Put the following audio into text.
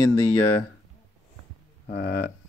In the